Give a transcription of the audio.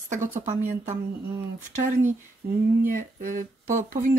Z tego co pamiętam, w czerni nie powinny.